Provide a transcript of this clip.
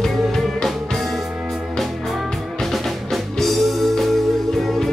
(no speech)